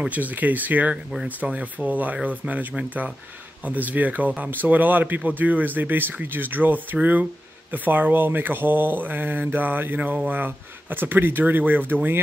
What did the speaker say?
Which is the case here. We're installing a full airlift management on this vehicle. So what a lot of people do is they basically just drill through the firewall, make a hole, and that's a pretty dirty way of doing it.